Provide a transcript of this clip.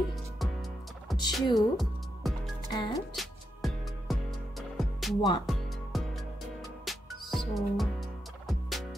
2 and 1. So.